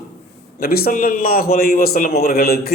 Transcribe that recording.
நபி ஸல்லல்லாஹு அலைஹி வஸல்லம் அவர்களுக்கு.